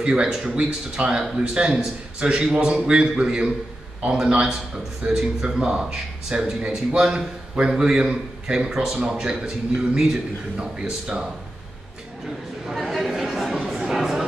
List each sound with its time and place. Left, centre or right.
0.0 s speech: right
12.7 s speech: centre
13.7 s a sound: centre